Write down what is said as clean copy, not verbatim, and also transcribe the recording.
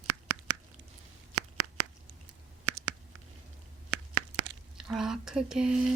아, 크게.